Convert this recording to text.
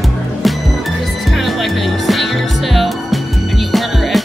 This is kind of like a you seat yourself and you order at